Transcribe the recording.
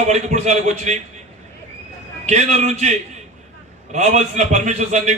వరికపూడిశెలకు వచ్చినాయి. కేంద్రం నుంచి రావాల్సిన పర్మిషన్స్ అన్ని.